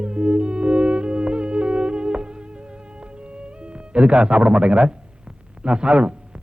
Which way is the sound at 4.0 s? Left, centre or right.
Right.